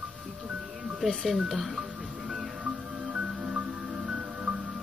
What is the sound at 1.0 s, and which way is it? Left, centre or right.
Speech, centre.